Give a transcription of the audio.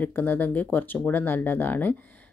അരക്കുന്നതെങ്കിൽ കുറച്ചും കൂടെ നല്ലതാണ്.